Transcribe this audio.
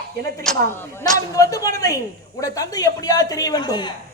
என்ன தெரியுமா? நாம் இங்கு வந்து போனதை உடைய தந்தை எப்படியா தெரிய வேண்டும்.